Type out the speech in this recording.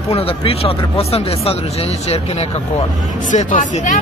Puno da pričam, ali pretpostavljam da je sad rođenje ćerke nekako sve to sjedinilo.